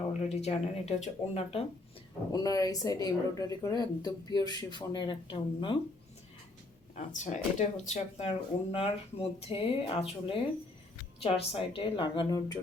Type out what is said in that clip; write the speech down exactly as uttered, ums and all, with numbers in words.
Already জানেন। এটা হচ্ছে ওড়নাটা। ওড়নার এই সাইডে এমব্রয়ডারি করে, একদম পিওর শিফনের একটা ওড়না। আচ্ছা, এটা হচ্ছে আপনার ওড়নার মধ্যে আঁচলে চার সাইডে লাগানোর জন্য।